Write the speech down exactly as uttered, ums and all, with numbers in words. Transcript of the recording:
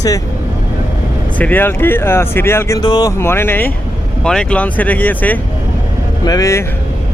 সিরিয়ালটি serial কিন্তু মনে নেই, অনেক লঞ্চ ছেড়ে গিয়েছে মেবি।